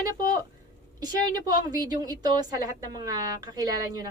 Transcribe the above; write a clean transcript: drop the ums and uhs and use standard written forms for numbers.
Ano po, i-share niyo po ang video ito sa lahat ng mga kakilala niyo na.